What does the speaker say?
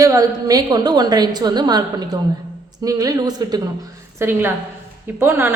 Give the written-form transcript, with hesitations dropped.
அதுக்கு மேற்கொண்டு 1.5 இன்ச் வந்து மார்க் பண்ணிக்கோங்க. நீங்களே லூஸ் விட்டுக்கணும். சரிங்களா? இப்போது நான்